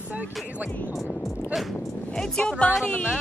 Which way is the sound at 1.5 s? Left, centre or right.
Centre.